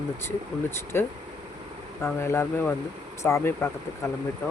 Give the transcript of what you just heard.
இருந்துச்சு. குளிச்சுட்டு நாங்கள் எல்லாருமே வந்து சாமி பார்க்கறதுக்கு கிளம்பிட்டோம்.